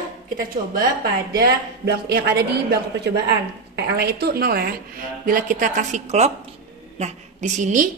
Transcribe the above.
Kita coba pada blanko yang ada di blanko percobaan. PL-nya itu 0 ya. Bila kita kasih clock, nah di sini